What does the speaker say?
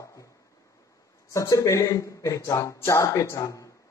सबसे पहले इनकी पहचान, चार पहचान है।